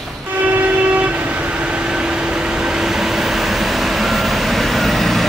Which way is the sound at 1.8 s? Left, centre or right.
Centre.